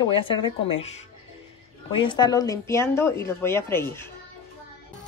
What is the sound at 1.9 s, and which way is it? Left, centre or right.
A woman's voice, centre.